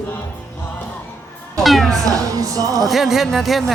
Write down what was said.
เอาเท่นเท่นนะเท่นนะ